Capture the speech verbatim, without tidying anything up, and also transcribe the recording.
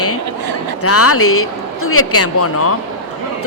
ဒါကလေသူ့ရဲ့ကံပေါ့နော်။